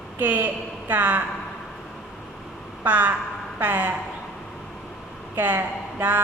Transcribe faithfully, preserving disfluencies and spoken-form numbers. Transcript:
เกะกะ ปะแปะ แกะด